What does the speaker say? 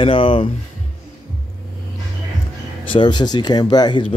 And so ever since he came back, he's been